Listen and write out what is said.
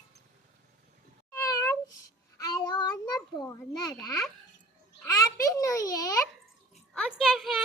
Friends, ఎలా ఉన్నా? బాగున్నారా? Happy new year. Okay.